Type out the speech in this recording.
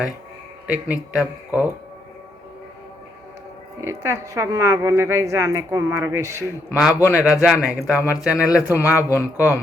টেকনিকটা কও। এটা সব মা বোনেরাই জানে কম আর বেশি। মা বোনেরা জানে, কিন্তু আমার চ্যানেলে তো মা বোন কম।